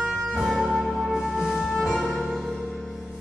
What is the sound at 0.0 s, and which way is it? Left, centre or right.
Music, centre.